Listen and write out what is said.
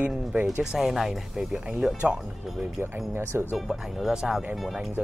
Về chiếc xe này này, về việc anh lựa chọn, rồi về việc anh sử dụng vận hành nó ra sao thì em muốn anh giới.